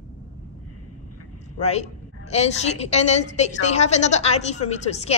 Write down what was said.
Right? And then they have another ID for me to scan.